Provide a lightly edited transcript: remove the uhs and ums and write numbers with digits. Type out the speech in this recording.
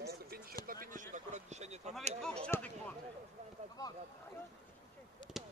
50 na 50, akurat dzisiaj nie Panowie, dwóch środek wolny.